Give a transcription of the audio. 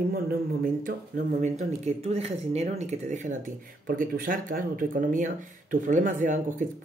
Mismo no es momento ni que tú dejes dinero ni que te dejen a ti, porque tus arcas o tu economía, tus problemas de bancos que